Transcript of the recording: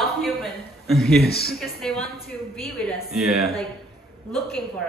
Human. Yes. Because they want to be with us. Yeah. Like looking for